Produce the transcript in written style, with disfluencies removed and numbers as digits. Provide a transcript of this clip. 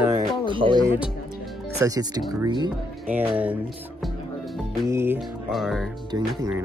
Our college associate's degree, and we are doing nothing right now.